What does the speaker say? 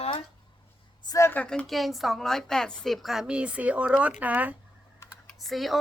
เสื้อกับกางเกง 280 ค่ะ มีสีโอรสนะ สีโอ